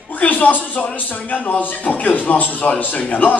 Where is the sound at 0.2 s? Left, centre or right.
Left.